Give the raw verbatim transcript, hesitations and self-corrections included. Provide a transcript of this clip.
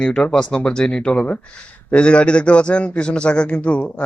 Neutral, পাঁচ নম্বর যে neutral হবে। তো এই যে গাড়িটি দেখতে পাচ্ছেন, পিছনের চাকা কিন্তু।